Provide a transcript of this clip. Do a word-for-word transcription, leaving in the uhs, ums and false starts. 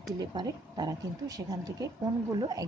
দিলে পারে তারা কিন্তু সেখান থেকে কোনগুলো।